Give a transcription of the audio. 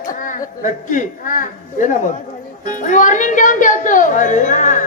हा. नक्की? हा. ये ना मग. पण वॉर्निंग देऊन ठेवतो. काय रे? हा.